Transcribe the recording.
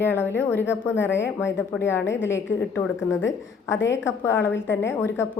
അളവിൽ 1 കപ്പ് നിറയെ മൈദപ്പൊടിയാണ് ഇതിലേക്ക് ഇട്ട് കൊടുക്കുന്നത്. അതേ കപ്പ് അളവിൽ തന്നെ 1 കപ്പ്.